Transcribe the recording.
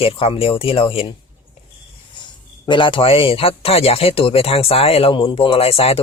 กจความเร็วที่เราเห็น เวลาถอยถ้าอยากให้ตูดไปทางซ้าย เราหมุนพวงมาลัยซ้าย